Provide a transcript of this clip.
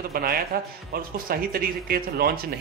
तो बनाया था और उसको सही तरीके से लॉन्च नहीं।